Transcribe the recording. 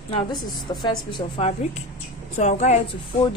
Now this is the first piece of fabric, so I'll go ahead to fold.